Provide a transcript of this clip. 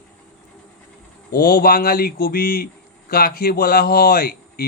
অবাঙালি কবি কাকে বলা হয়?